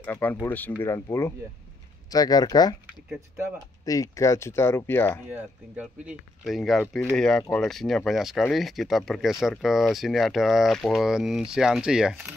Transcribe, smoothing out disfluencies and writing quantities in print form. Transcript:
80 90. Iya. Cek harga 3 juta, Pak. 3 juta rupiah. Iya, tinggal pilih. Tinggal pilih ya, koleksinya banyak sekali. Kita bergeser ke sini ada pohon sianci ya.